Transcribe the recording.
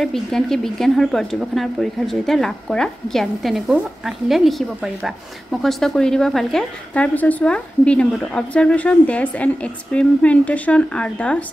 বিজ্ঞান কি? বিজ্ঞান হ'ল পৰ্যবেক্ষণ আৰু পৰীক্ষাৰ জৰিয়তে লাভ কৰা জ্ঞান। তেনেকৈও আহিলে লিখিব পাৰিবা, মুখস্থ কৰি দিবা ভালকৈ। তাৰপিছত চোৱা, বি নম্বৰটো, observation dash and experimentation are the